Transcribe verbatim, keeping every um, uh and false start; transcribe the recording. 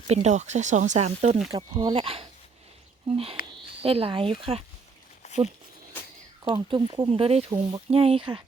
เป็นดอกสักสองสามต้นก็พอแล้ว ได้หลายอยู่ค่ะ คุณ กองจุ่มคุ้มได้ถุงบักใหญ่ค่ะ